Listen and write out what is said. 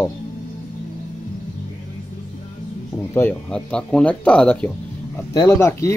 Pronto, aí, ó. Já tá conectado aqui, ó. A tela daqui